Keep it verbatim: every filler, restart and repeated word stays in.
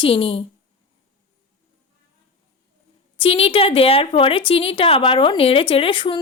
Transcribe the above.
চিনি। চিনিটা দেওয়ার পরে চিনিটা আবারও নেড়ে চেড়ে।